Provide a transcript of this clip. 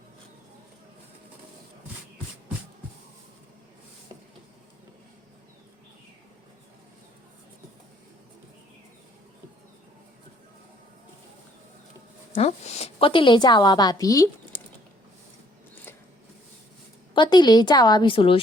နော်ကွက်တိလေးကျသွားပါပြီ။ကွက်တိလေးကျသွားပြီဆိုလို့။